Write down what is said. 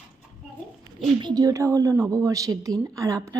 এই ভিডিওটা হলো নববর্ষের দিন, আর আপনার।